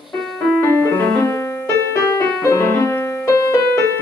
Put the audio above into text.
(no speech)